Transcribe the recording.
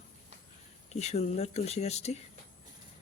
কি সুন্দর তুলসী গাছটি।